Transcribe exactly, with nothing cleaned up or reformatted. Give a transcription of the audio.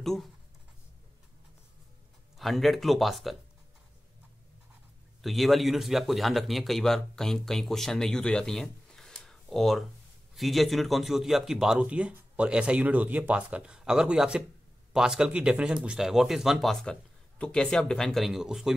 To hundred kilo pascal. तो ये वाली यूनिट्स भी आपको ध्यान रखनी है, कई बार कहीं कहीं क्वेश्चन में यूज हो जाती हैं। और सीजीएस यूनिट कौन सी होती है आपकी? बार होती है, और एसआई यूनिट होती है पास्कल। अगर कोई आपसे पास्कल की डेफिनेशन पूछता है, what is one pascal, तो कैसे आप डिफाइन करेंगे उसको?